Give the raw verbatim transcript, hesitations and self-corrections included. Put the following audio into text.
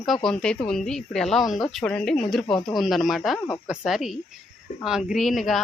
ఇంకా కొంత అయితే ఉంది. ఇప్పుడు ఎలా ఉందో చూడండి, ముదిరిపోతూ ఉందన్నమాట. ఒక్కసారి గ్రీన్గా.